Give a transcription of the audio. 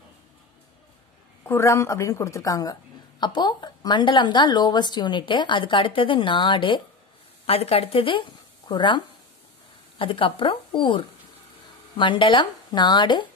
குரம் அப்படின்னு கொடுத்துருக்காங்க. அப்போ மண்டலம் தான் லோவஸ்ட் யூனிட், அதுக்கு அடுத்தது நாடு, அதுக்கு அடுத்தது குரம், அதுக்கப்புறம் ஊர். மண்டலம், நாடு,